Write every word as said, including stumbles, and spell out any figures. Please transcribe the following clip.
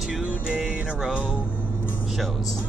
Two day in a row shows.